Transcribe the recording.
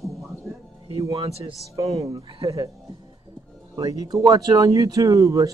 He wants his phone. Like, you could watch it on YouTube.